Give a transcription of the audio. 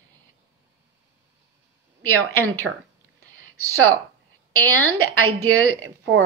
You know, enter. So, and I did for